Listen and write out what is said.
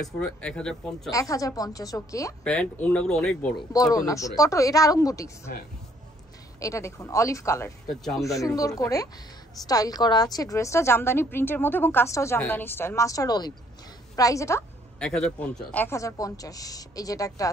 পড়বে 1050। 1050, ওকে। প্যান্ট ওড়নাগুলো অনেক বড়, বড় না কটন, এটা আড়ং বুটিক্স। হ্যাঁ। এটা দেখুন অলিভ কালার, এটা জামদানি সুন্দর করে স্টাইল করা আছে ড্রেসটা, জামদানি প্রিন্টের মধ্যে এবং কাজটাও Jamdani style, mustard olive. Price এটা 1050। 1050। এই যেটা একটা।